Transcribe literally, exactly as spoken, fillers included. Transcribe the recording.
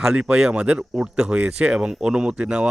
খালি পায়ে আমাদের উঠতে হয়েছে এবং অনুমতি নেওয়া।